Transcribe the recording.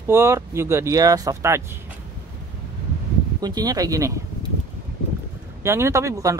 Dashboard juga dia soft touch. Kuncinya kayak gini. Yang ini tapi bukan.